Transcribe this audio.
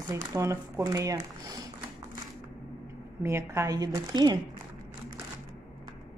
Azeitona ficou meia caída aqui.